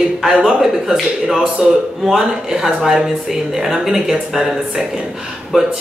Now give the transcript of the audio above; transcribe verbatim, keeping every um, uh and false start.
It, I love it because it also, one, it has vitamin C in there, and I'm gonna get to that in a second. But